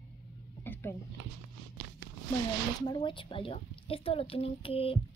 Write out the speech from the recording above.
Esperen. Bueno, el smartwatch valió. Esto lo tienen que...